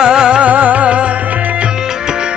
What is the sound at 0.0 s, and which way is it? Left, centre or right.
Music, right.